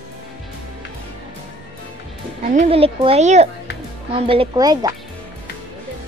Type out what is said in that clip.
Mami beli kue yuk. Mau beli kue gak?